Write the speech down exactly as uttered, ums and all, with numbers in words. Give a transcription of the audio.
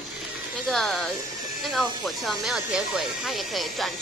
那个那个火车没有铁轨，它也可以转。